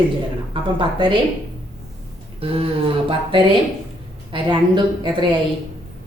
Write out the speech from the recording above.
Inch എടുക്കണം. അപ്പം 10.5-യും 10.5-യും 2-ഉം എത്രയായി?